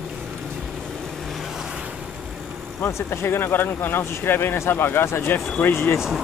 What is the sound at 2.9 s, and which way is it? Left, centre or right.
Speech, left.